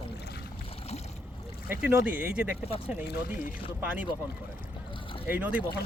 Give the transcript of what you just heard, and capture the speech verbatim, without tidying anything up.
একটি নদী, এই যে দেখতে পাচ্ছেন, এই নদী শুধু পানি বহন করে, এই নদী বহন।